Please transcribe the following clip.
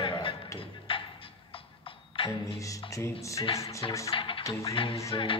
I do. In these streets, it's just the usual.